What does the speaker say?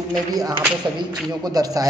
में भी यहाँ पे सभी चीज़ों को दर्शाया।